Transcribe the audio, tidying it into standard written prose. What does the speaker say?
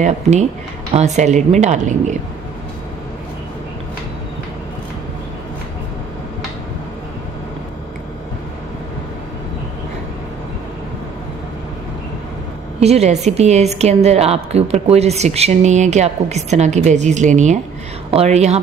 अपने सैलेड में डाल लेंगे। ये जो रेसिपी है इसके अंदर आपके ऊपर कोई रिस्ट्रिक्शन नहीं है कि आपको किस तरह की वेजीज लेनी है। और यहाँ।